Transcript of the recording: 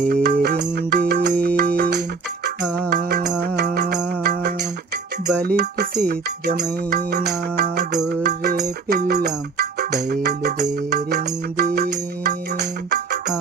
బలికి సిద్ధమైన గొర్రె పిల్ల బయలుదేరింది.